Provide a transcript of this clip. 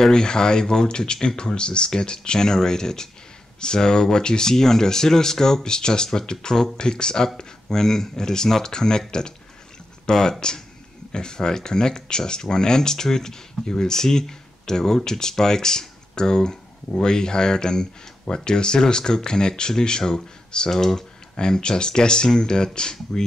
Very high voltage impulses get generated. So what you see on the oscilloscope is just what the probe picks up when it is not connected. But if I connect just one end to it, you will see the voltage spikes go way higher than what the oscilloscope can actually show. So I'm just guessing that we